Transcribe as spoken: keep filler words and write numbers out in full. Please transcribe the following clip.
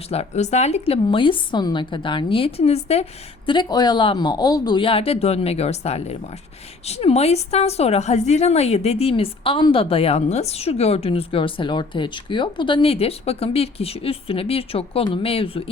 Özellikle Mayıs sonuna kadar niyetinizde direkt oyalanma olduğu yerde dönme görselleri var. Şimdi Mayıs'tan sonra Haziran ayı dediğimiz anda da yalnız şu gördüğünüz görsel ortaya çıkıyor. Bu da nedir? Bakın bir kişi üstüne birçok konu, mevzu,